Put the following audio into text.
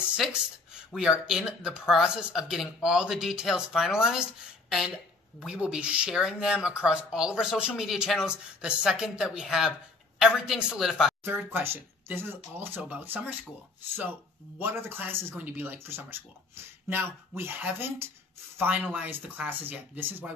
6th. We are in the process of getting all the details finalized, and we will be sharing them across all of our social media channels the second that we have everything solidified. Third question. This is also about summer school. So what are the classes going to be like for summer school? Now, we haven't finalized the classes yet. This is why